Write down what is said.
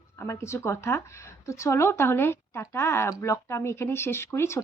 আমার কিছু কথা। তো চলো তাহলে টাটা, ব্লগটা আমি এখানেই শেষ করি।